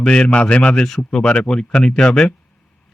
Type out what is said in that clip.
এর মাঝে মাঝে শুক্রবারে পরীক্ষা নিতে হবে।